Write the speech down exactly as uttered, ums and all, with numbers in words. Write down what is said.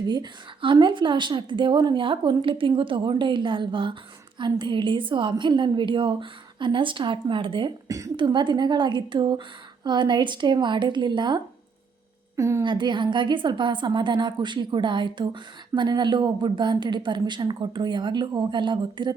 ಆಮೇಲೆ ಫ್ಲ್ಯಾಶ್ ಆಗ್ತಿದೆ, ಓ ನಾನು ಯಾಕೆ ಒಂದು ಕ್ಲಿಪ್ಪಿಂಗು ತೊಗೊಂಡೇ ಇಲ್ಲ ಅಲ್ವಾ ಅಂಥೇಳಿ. ಸೊ ಆಮೇಲೆ ನಾನು ವಿಡಿಯೋ ಅನ್ನು ಸ್ಟಾರ್ಟ್ ಮಾಡಿದೆ. ತುಂಬ ದಿನಗಳಾಗಿತ್ತು ನೈಟ್ ಸ್ಟೇ ಮಾಡಿರಲಿಲ್ಲ. ಅದೇ ಹಾಗಾಗಿ ಸ್ವಲ್ಪ ಸಮಾಧಾನ, ಖುಷಿ ಕೂಡ ಆಯಿತು. ಮನೆಯಲ್ಲೂ ಹೋಗ್ಬಿಟ್ಟು ಬಾ ಅಂಥೇಳಿ ಪರ್ಮಿಷನ್ ಕೊಟ್ಟರು. ಯಾವಾಗಲೂ ಹೋಗಲ್ಲ, ಗೊತ್ತಿರುತ್ತೆ.